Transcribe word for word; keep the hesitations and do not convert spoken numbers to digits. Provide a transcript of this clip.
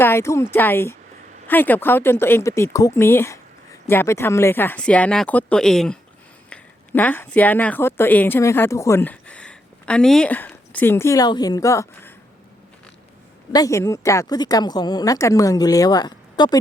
กายทุ่มใจ ให้กับเขาจนตัวเองไปติดคุกนี้ อย่าไปทำเลยค่ะ เสียอนาคตตัวเอง นะ เสียอนาคตตัวเองใช่ไหมคะทุกคน อันนี้สิ่งที่เราเห็นก็ ได้เห็นจากพฤติกรรมของนักการเมืองอยู่แล้วอะ่ะ ก็ไป